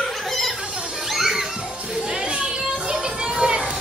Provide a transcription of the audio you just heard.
Ready? You can do it.